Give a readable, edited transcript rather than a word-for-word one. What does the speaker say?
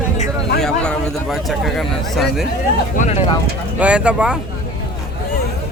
ఈ వ్యాపారం అయితే బాగా చక్కగా నడుస్తుంది. ఎంత బా?